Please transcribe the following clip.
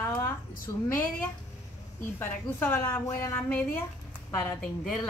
Sus medias. ¿Y para qué usaba la abuela las medias? Para tender.